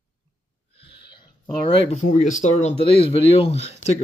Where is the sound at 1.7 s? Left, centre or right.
Left.